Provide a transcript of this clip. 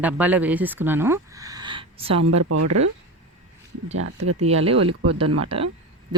డబ్బాలో వేసేసుకున్నాను. సాంబార్ పౌడర్ జాగ్రత్తగా తీయాలి, ఒలికిపోద్ది అనమాట.